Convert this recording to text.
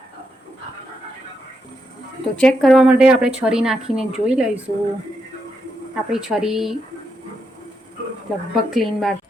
તો ચેક કરવા માટે આપણે છરી નાખીને જોઈ લઈશું. આપણી છરી લગભગ ક્લીન બાર.